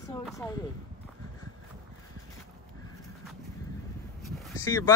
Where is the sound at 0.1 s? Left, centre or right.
Centre.